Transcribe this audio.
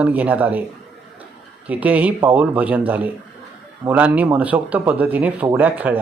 घेण्यात आले. तिथेही पाऊल भजन झाले. मुलांनी मनसोक्त पद्धतीने फुगड्या खेळल्या.